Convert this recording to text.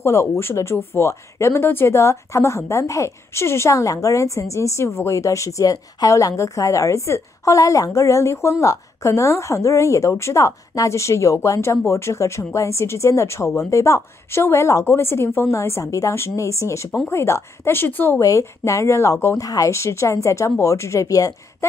获了无数的祝福，人们都觉得他们很般配。事实上，两个人曾经幸福过一段时间，还有两个可爱的儿子。后来两个人离婚了，可能很多人也都知道，那就是有关张柏芝和陈冠希之间的丑闻被曝。身为老公的谢霆锋呢，想必当时内心也是崩溃的。但是作为男人老公，他还是站在张柏芝这边。但